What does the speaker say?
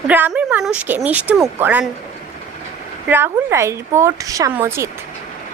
গ্রামের মানুষকে মিষ্টিমুখ করান। রাহুল রায়ের রিপোর্ট, সাম্যজিৎ।